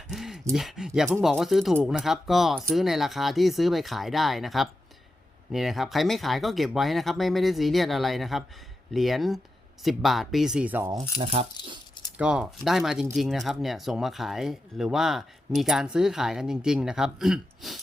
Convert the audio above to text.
อย่าเพิ่งบอกว่าซื้อถูกนะครับ ก็ซื้อในราคาที่ซื้อไปขายได้นะครับ นี่นะครับ ใครไม่ขายก็เก็บไว้นะครับ ไม่ได้ซีเรียสอะไรนะครับ เหรียญ10 บาทปี 42 นะครับ ก็ได้มาจริง ๆ นะครับเนี่ยส่งมาขายหรือว่ามีการซื้อขายกันจริง ๆ นะครับ